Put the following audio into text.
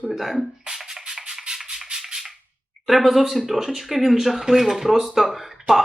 Розповідаю. Треба зовсім трошечки, він жахливо просто пахне.